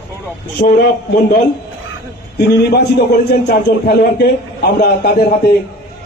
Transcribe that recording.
সৌরভ মণ্ডল। তিনি নির্বাচিত করেছেন চারজন খেলোয়াড়কে। আমরা তাদের হাতে।